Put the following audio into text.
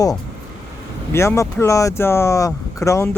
미얀마 플라자 그라운드.